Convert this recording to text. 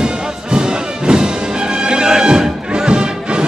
Venga de frente, venga de frente.